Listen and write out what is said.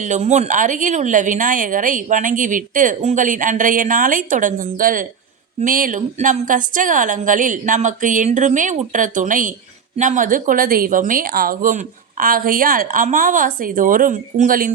செல்லும் முன் அருகில் உள்ள விநாயகரை வணங்கிவிட்டு உங்களின் அன்றைய நாளை தொடங்குங்கள். மேலும் நம் கஷ்டகாலங்களில் நமக்கு என்றுமே உற்ற துணை நமது குலதெய்வமே ஆகும். ஆகையால் அமாவாசை தோறும் உங்களின்